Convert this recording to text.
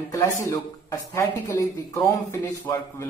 Classy look. Aesthetically, the chrome finish work will